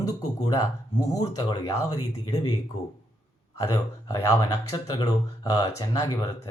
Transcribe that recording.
ಒಂದಕ್ಕೂ ಕೂಡ ಮುಹೂರ್ತಗಳು ಯಾವ ರೀತಿ ಇಡಬೇಕು, ಅದು ಯಾವ ನಕ್ಷತ್ರಗಳು ಚೆನ್ನಾಗಿ ಬರುತ್ತದೆ.